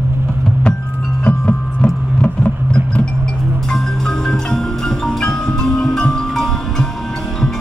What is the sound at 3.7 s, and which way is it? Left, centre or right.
Music, centre.